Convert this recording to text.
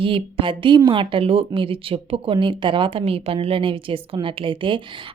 ఈ 10 మాటలు మీరు చెప్పుకొని తర్వాత మీ పనులు అనేవి చేసుకున్నట్లయితే.